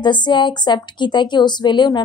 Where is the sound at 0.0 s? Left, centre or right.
Centre.